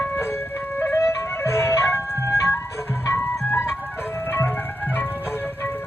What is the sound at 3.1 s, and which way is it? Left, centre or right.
Ice cream truck, left.